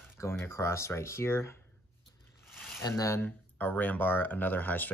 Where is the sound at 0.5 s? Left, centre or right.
Left.